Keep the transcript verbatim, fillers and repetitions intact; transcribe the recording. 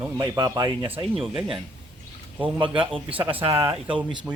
Anong maipapayo niya sa inyo, ganyan. Kung mag-umpisa ka sa ikaw mismo.